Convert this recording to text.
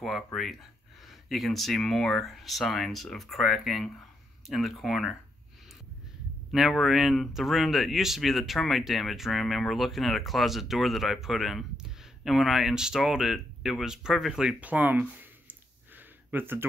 Cooperate. You can see more signs of cracking in the corner. Now we're in the room that used to be the termite damage room, and we're looking at a closet door that I put in. And when I installed it, it was perfectly plumb with the door.